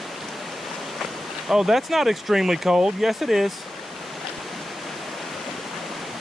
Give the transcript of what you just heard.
Oh, that's not extremely cold. Yes, it is.